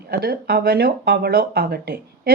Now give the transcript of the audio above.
അത് അവനോ അവളോ ആകട്ടെ.